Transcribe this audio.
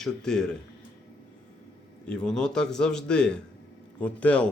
4. І воно так завжди. Котел.